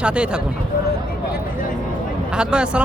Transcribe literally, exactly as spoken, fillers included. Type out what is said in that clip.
সাথেই থাকুন। আহাদ ভাই, আসসালামু।